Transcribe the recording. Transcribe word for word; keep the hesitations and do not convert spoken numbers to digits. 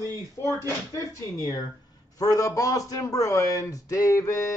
The fourteen fifteen year for the Boston Bruins, David.